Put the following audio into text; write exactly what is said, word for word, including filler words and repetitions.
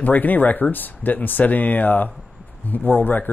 Break any records, didn't set any uh, world records.